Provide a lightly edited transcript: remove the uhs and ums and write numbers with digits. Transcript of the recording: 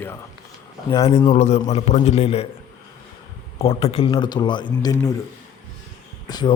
ഞാനിന്നുള്ളത് മലപ്പുറം ജില്ലയിലെ കോട്ടക്കലിനടുത്തുള്ള ഇന്ത്യന്നൂർ.